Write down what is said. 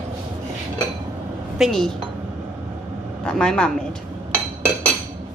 Thingy that my mum made.